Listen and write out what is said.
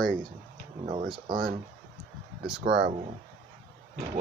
Crazy. You know, it's undescribable.